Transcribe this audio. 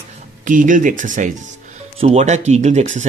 Kegel's exercises. So what are Kegel's exercises?